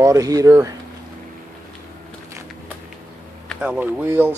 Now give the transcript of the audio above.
Water heater, alloy wheels.